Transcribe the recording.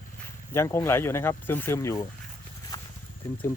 ยังคงไหลอยู่นะครับ ซึมซึมอยู่ ซึมซึม